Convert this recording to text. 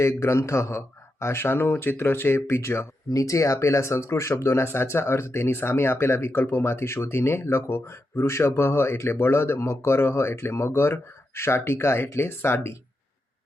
ગ્રંથ. આ શાનું ચિત્ર છે? પિજ્જ. નીચે આપેલા સંસ્કૃત શબ્દોના સાચા અર્થ તેની સામે આપેલા વિકલ્પોમાંથી શોધીને લખો. વૃષભ એટલે બળદ, મકરઃ એટલે મગર, શાટિકા એટલે સાડી.